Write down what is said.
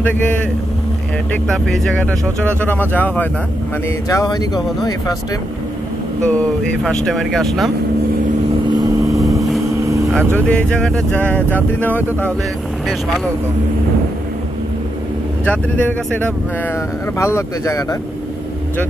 থেকে টেকনাফ এই জায়গাটা সচরাচর আমার যাওয়া হয় না, মানে যাওয়া হয়নি কখনো, এই ফার্স্ট টাইম। তো এই ফার্স্ট টাইম আর কি আসলাম। আর যদি এই জায়গাটা যাত্রী না হতো তাহলে বেশ ভালো হতো, যাত্রীদের কাছে এটা ভালো লাগতো এই জায়গাটা। যদি।